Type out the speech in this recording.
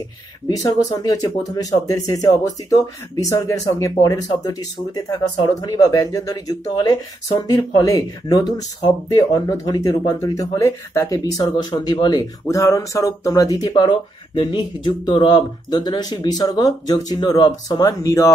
বিসর্গ সন্ধি হচ্ছে প্রথমে শব্দের শেষে অবস্থিত বিসর্গের সঙ্গে পরের শব্দটি শুরুতে থাকা স্বরধ্বনি বা ব্যঞ্জনধ্বনি যুক্ত হলে সন্ধির ফলে নতুন শব্দে অন্য ধ্বনিতে রূপান্তরিত হলে তাকে বিসর্গ সন্ধি বলে। উদাহরণস্বরূপ তোমরা দিতে পারো নিঃযুক্ত রব, দন্তনসী বিসর্গ যোগ চিহ্ন রব সমান নীরব।